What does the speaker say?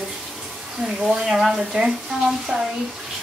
And rolling around the dirt. Oh, I'm sorry.